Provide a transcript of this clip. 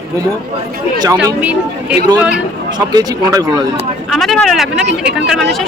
Momo, chowmein, egg roll সব খেয়েছি, কোনোটাই ভালো লাগেনি। আমাদের ভালো লাগবে না, কিন্তু এখানকার মানুষের।